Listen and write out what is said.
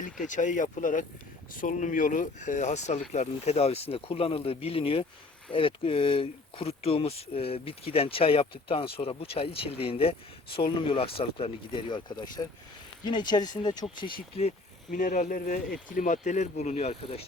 Özellikle çayı yapılarak solunum yolu hastalıklarının tedavisinde kullanıldığı biliniyor. Evet, kuruttuğumuz bitkiden çay yaptıktan sonra bu çay içildiğinde solunum yolu hastalıklarını gideriyor arkadaşlar. Yine içerisinde çok çeşitli mineraller ve etkili maddeler bulunuyor arkadaşlar.